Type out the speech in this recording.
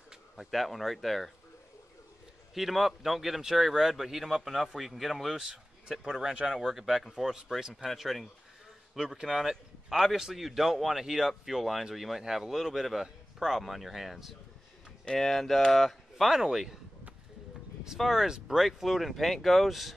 Like that one right there. Heat them up, don't get them cherry red, but heat them up enough where you can get them loose. Put a wrench on it, work it back and forth, spray some penetrating lubricant on it. Obviously you don't want to heat up fuel lines or you might have a little bit of a problem on your hands. And finally, as far as brake fluid and paint goes,